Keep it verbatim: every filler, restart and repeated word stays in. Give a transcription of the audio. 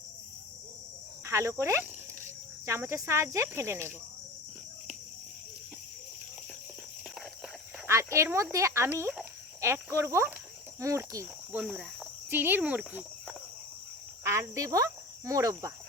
ভালো করে চামচের সাহায্যে ফেটে নেব। আর এর মধ্যে আমি অ্যাড করব মুরকি বন্ধুরা, চিনির মুরকি, আর দেব মোরব্বা।